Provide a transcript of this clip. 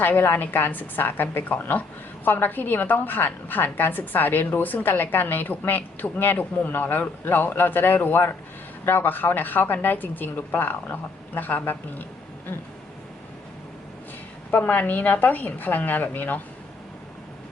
ช้เวลาในการศึกษากันไปก่อนเนาะความรักที่ดีมันต้องผ่านการศึกษาเรียนรู้ซึ่งกันและกันในทุกแง่ทุกมุมเนาะแล้วเราจะได้รู้ว่า เรากับเขาเนี่ยเข้ากันได้จริง ๆ หรือเปล่าเนาะนะคะ แบบนี้ ประมาณนี้นะต้องเห็นพลังงานแบบนี้เนาะ